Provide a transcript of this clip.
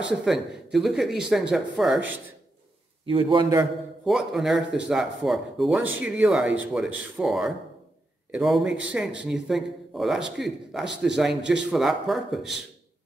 That's the thing. To look at these things at first, you would wonder, what on earth is that for? But once you realize what it's for, it all makes sense. And you think, oh, that's good. That's designed just for that purpose.